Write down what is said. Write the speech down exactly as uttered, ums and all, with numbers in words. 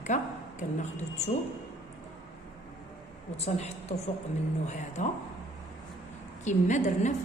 هكا كناخذ الثوب وتنحطو فوق منه هذا كما درنا.